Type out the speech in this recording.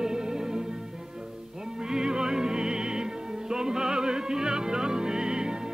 Og mere end en, som havde et hjerte af sten.